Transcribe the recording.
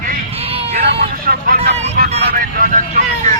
এই জেলা প্রশাসক gold cup football tournament 2024-এর।